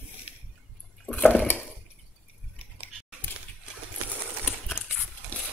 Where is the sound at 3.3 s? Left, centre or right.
Left.